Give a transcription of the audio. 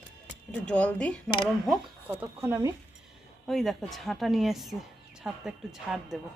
একটু জল দিই, নরম হোক ততক্ষণ আমি ওই দেখো ঝাঁটা নিয়ে এসেছি, ছাদটা একটু ঝাড় দেবো।